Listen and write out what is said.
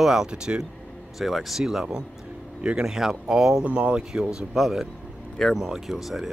Altitude, say like sea level, you're going to have all the molecules above it, air molecules that